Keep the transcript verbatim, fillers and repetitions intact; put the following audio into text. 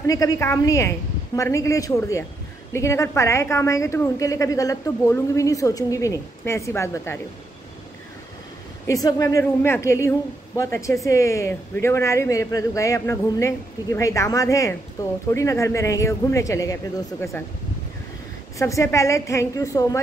अपने कभी काम नहीं आए, मरने के लिए छोड़ दिया, लेकिन अगर पराये काम आएंगे तो मैं उनके लिए कभी गलत तो बोलूँगी भी नहीं, सोचूंगी भी नहीं। मैं ऐसी बात बता रही हूँ। इस वक्त मैं अपने रूम में अकेली हूँ, बहुत अच्छे से वीडियो बना रही हूँ। मेरे प्रदू गए अपना घूमने, क्योंकि भाई दामाद हैं तो थोड़ी ना घर में रहेंगे, वो घूमने चले गए अपने दोस्तों के साथ। सबसे पहले thank you so much.